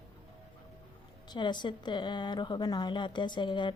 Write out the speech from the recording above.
4 আছে 13 হবে না, হলে হাতে আছে 1 11।